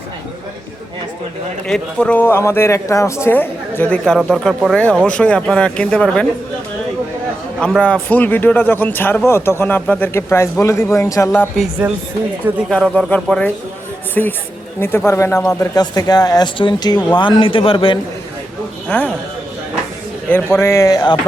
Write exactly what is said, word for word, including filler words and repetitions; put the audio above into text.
Eight pro আমাদের একটা আসছে, যদি কারো দরকার পড়ে অবশ্যই আপনারা কিনতে পারবেন। আমরা ফুল ভিডিওটা যখন ছাড়বো তখন আপনাদেরকে প্রাইস বলে দিব ইনশাল্লাহ। পিক্সেল সিক্স যদি কারো দরকার পড়ে সিক্স নিতে পারবেন আমাদের কাছ থেকে, S twenty one নিতে পারবেন। হ্যাঁ, এরপরে আপনার।